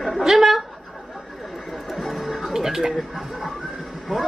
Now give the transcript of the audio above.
ジュマ来た来た。